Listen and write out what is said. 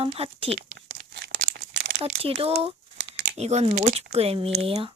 하티도 이건 50g이에요.